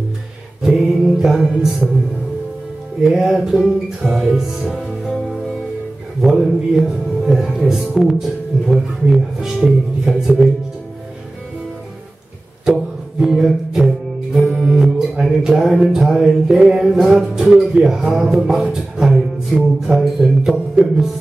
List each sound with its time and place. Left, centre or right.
0.6 s music: centre
3.0 s speech: centre
6.2 s speech: centre
12.6 s music: centre
20.5 s music: centre